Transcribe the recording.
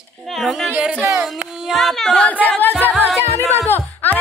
রঙের দুনিয়া। বলছে, বলছে, বলছে, আমি বলবো।